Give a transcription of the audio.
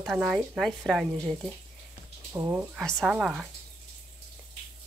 Tá na airfryer, minha gente. Vou assar lá.